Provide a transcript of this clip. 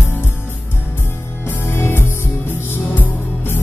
Você deixou.